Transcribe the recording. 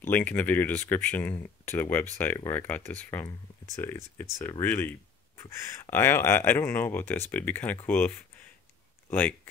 Link in the video description to the website where I got this from. It's a really, I don't know about this, but it'd be kind of cool if, like,